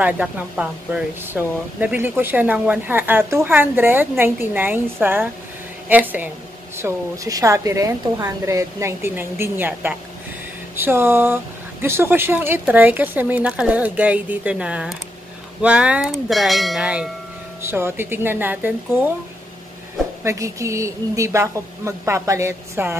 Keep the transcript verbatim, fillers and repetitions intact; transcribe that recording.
Product ng Pampers. So, nabili ko siya ng one, uh, two hundred ninety-nine sa S M. So, sa Shopee rin, two hundred ninety-nine din yata. So, gusto ko siyang itry kasi may nakalagay dito na one dry night. So, titignan natin kung magiging, hindi ba ako magpapalit sa